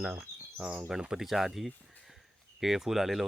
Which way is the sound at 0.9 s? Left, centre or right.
Centre.